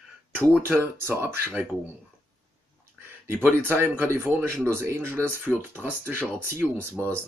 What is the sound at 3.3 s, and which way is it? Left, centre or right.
Speech, right.